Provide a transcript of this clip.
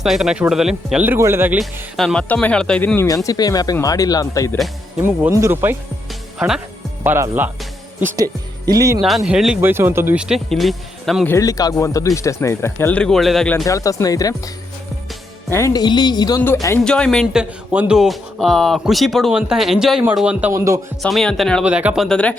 ಸ್ನೇಹಿತರೆ, ನೆಕ್ಸ್ಟ್ ವಿಡಿಯೋದಲ್ಲಿ ಎಲ್ರಿಗೂ ಒಳ್ಳೆಯದಾಗಲಿ. ನಾನು ಮತ್ತೊಮ್ಮೆ ಹೇಳ್ತಾ ಇದ್ದೀನಿ, ನೀವು NCPI mapping ಮಾಡಿಲ್ಲ ಅಂತ ಇದ್ದರೆ ನಿಮಗೆ ₹1 ಹಣ ಬರಲ್ಲ. ಇಷ್ಟೇ ಇಲ್ಲಿ ನಾನು ಹೇಳಲಿಕ್ಕೆ ಬಯಸುವಂಥದ್ದು, ಇಷ್ಟೇ ಇಲ್ಲಿ ನಮ್ಗೆ ಹೇಳಲಿಕ್ಕಾಗುವಂಥದ್ದು ಇಷ್ಟೇ ಸ್ನೇಹಿತರೆ. ಎಲ್ರಿಗೂ ಒಳ್ಳೆಯದಾಗಲಿ ಅಂತ ಹೇಳ್ತಾ ಸ್ನೇಹಿತರೆ. ಆ್ಯಂಡ್ ಇಲ್ಲಿ ಇದೊಂದು ಎಂಜಾಯ್ಮೆಂಟ್, ಒಂದು ಖುಷಿ ಪಡುವಂಥ, ಎಂಜಾಯ್ ಮಾಡುವಂಥ ಒಂದು ಸಮಯ ಅಂತಲೇ ಹೇಳ್ಬೋದು. ಯಾಕಪ್ಪ ಅಂತಂದರೆ.